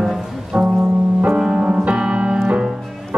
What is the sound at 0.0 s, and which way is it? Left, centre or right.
Music, centre.